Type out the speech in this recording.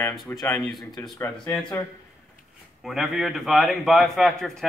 Which I'm using to describe this answer. Whenever you're dividing by a factor of 10,